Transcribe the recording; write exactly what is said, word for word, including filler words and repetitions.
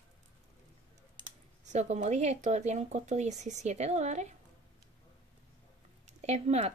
So, como dije, esto tiene un costo de diecisiete dólares. Es mate.